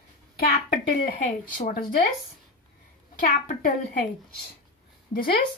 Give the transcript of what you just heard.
Capital H. What is this? Capital H. This is